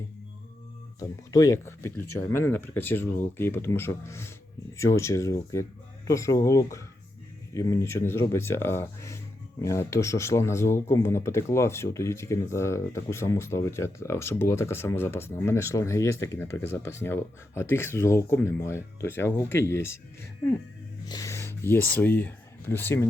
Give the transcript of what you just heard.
Там, хто як підключає. У мене, наприклад, через уголки, тому що чого через уголки? То, що уголок, йому нічого не зробиться, а то, що шланга з уголком, вона потекла, все, тоді тільки треба таку саму ставити, а щоб була така сама запасна. У мене шланги є такі, наприклад, запасні, а тих з уголком немає. Тобто, а уголки є. Ну, є свої плюси.